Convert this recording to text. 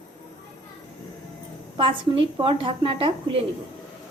5 minute পর ঢাকনাটা খুলে নিব।